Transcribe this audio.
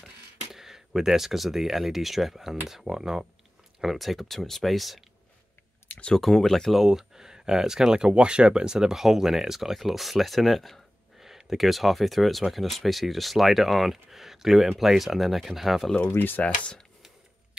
with this because of the LED strip and whatnot, and it would take up too much space. So we'll come up with like a little, it's kind of like a washer, but instead of a hole in it, it's got like a little slit in it that goes halfway through it, so I can just basically just slide it on, glue it in place, and then I can have a little recess.